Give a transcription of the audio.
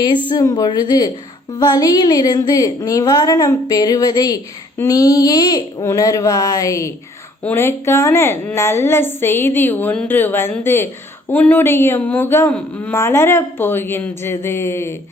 பேசும் பொழுது வலியிலிருந்து நிவாரணம் பெறுவதை நீயே உணர்வாய். உனக்கான நல்ல செய்தி ஒன்று வந்து உன்னுடைய முகம் மலரப் போகின்றது.